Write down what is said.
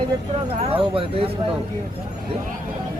మరి ఎంత తీసుకుంటావు?